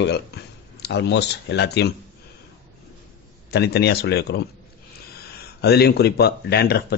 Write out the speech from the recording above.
Almost எல்லாத்தையும் தனித்தனியாக சொல்லியிருக்கிறோம். அதுலேயும் குறிப்பாக டேண்ட்ரஃப்.